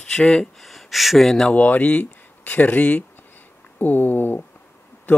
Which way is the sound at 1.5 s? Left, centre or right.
Left.